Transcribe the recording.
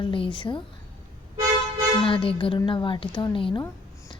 Lay's నా దగ్గరున్న వాటితో నేను.